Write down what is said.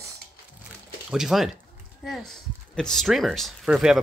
What'd you find? This. It's streamers for if we have a